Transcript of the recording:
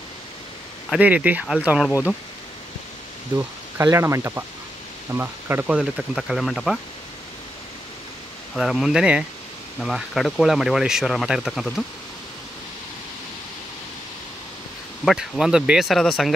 ಅದೇ ರೀತಿ ಅಲ್ಲಿ ತಾವು ನೋಡ್ಬೋದು, ಇದು ಕಲ್ಯಾಣ ಮಂಟಪ, ನಮ್ಮ ಕಡ್ಕೋಳದಲ್ಲಿರ್ತಕ್ಕಂಥ ಕಲ್ಯಾಣ ಮಂಟಪ. ಅದರ ಮುಂದೆಯೇ ನಮ್ಮ ಕಡಕೋಳ ಮಡಿವಾಳೇಶ್ವರ ಮಠ ಇರ್ತಕ್ಕಂಥದ್ದು. ಬಟ್ ಒಂದು ಬೇಸರದ ಸಂಗತಿ.